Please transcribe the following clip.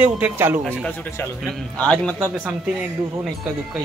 उठे के चालू होही। अच्छा, कल से उठे के चालू होही ना? आज मतलब समथिंग एक दू ठो इक्का दुक्का।